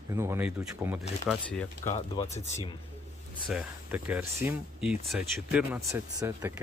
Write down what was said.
Ну, вони йдуть по модифікації як К27. Це ТКР-7 і С14, це ТКР.